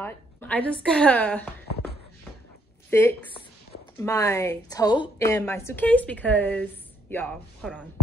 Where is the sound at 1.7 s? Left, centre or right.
Left.